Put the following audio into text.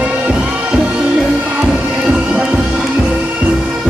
Just remember.